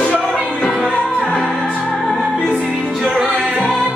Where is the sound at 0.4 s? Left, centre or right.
Centre.